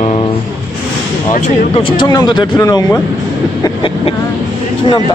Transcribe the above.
그럼 충청남도 대표로 나온 거야? 충남.